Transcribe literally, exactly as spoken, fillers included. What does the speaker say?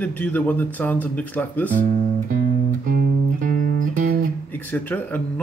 To do the one that sounds and looks like this, et cetera, and